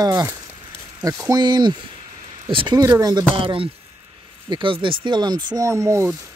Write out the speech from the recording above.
A queen excluded on the bottom because they're still in swarm mode.